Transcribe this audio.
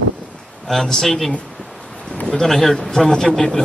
And this evening we're going to hear from a few people.